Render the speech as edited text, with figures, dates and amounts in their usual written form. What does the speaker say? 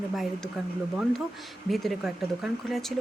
বাইরের দোকানগুলো বন্ধ, ভেতরে কয়েকটা দোকান খোলা ছিল।